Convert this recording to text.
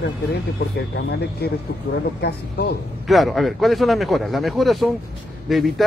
Gerente, porque el canal hay que reestructurarlo casi todo. Claro, a ver, ¿cuáles son las mejoras? Las mejoras son de evitar